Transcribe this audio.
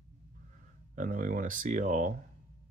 And then we want to see all.